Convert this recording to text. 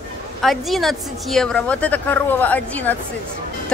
11 евро. Вот эта корова 11.